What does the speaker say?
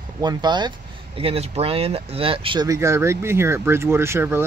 15. Again, it's Brian, that Chevy guy Rigby, here at Bridgewater Chevrolet.